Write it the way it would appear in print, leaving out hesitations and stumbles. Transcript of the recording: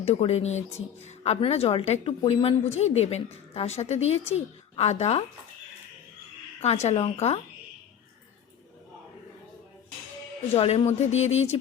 করে নিয়েছি। আপনারা জলটা একটু পরিমাণ বুঝেই দেবেন। তার সাথে দিয়েছি আদা, কাঁচা লঙ্কা, জলের মধ্যে দিয়ে দিয়েছি।